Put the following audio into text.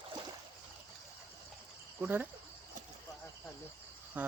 कुठं रे?